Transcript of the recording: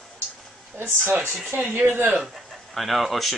This sucks. You can't hear them. I know. Oh shit.